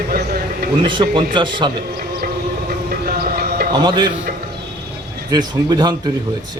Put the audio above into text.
1950 সালে আমাদের যে সংবিধান তৈরি হয়েছে।